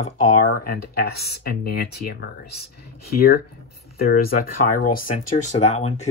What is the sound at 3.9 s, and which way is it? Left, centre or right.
Speech, left.